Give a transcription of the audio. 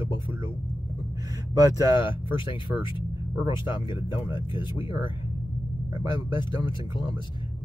The Buffalo. But first things first, we're going to stop and get a donut because we are right by the best donuts in Columbus.